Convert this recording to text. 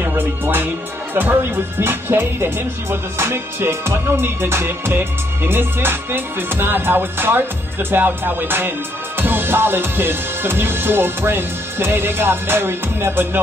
Can't really blame. To her he was BK, to him she was a smick chick, but no need to nitpick. In this instance, it's not how it starts, it's about how it ends. Two college kids, some mutual friends. Today they got married, you never know.